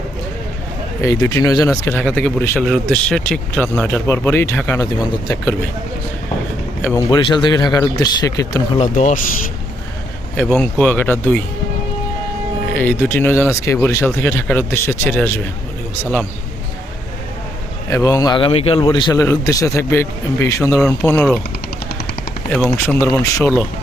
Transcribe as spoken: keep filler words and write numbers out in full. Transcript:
এই দুটি নৌযান আজকে ঢাকা থেকে বরিশালের উদ্দেশ্যে ঠিক রাত নয়টার পরপরই ঢাকা নদী বন্দর ত্যাগ করবে। এবং বরিশাল থেকে ঢাকার উদ্দেশ্যে কীর্তনখোলা দশ এবং কুয়াকাটা দুই, এই দুটি নৌযান আজকে বরিশাল থেকে ঢাকার উদ্দেশ্যে ছেড়ে আসবে। ওয়ালাইকুম সালাম। এবং আগামীকাল বরিশালের উদ্দেশ্যে থাকবে এমভি সুন্দরবন পনেরো এবং সুন্দরবন ষোলো।